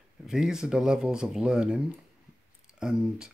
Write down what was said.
These are the levels of learning, and